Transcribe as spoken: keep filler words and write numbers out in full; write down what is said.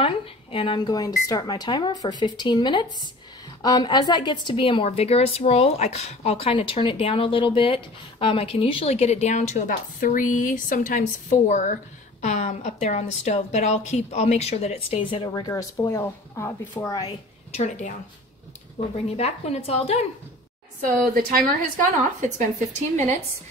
And I'm going to start my timer for fifteen minutes. Um, as that gets to be a more vigorous roll, I, I'll kind of turn it down a little bit. Um, I can usually get it down to about three, sometimes four, um, up there on the stove, but I'll keep, I'll make sure that it stays at a rigorous boil, uh, before I turn it down. We'll bring you back when it's all done. So the timer has gone off. It's been fifteen minutes.